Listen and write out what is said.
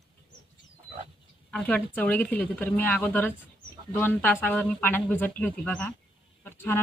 अर्धी वाटी चवळी घेतलेली होती, तर मी अगोदरच 2 तास अगोदर मी पाण्यात भिजत ठेवली होती बघा. तर छान.